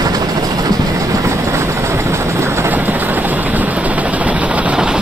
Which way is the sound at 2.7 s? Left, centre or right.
Right.